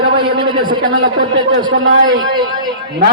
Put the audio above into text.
28 సెకండ్లు పూర్తి చేసుకున్నాయి.